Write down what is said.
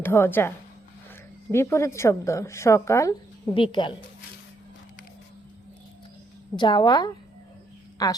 ধ্বজা। বিপরীত শব্দ সকাল, বিকাল। যাওয়া।